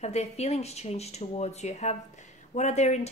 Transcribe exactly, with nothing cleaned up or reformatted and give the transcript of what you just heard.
Have their feelings changed towards you? Have what are their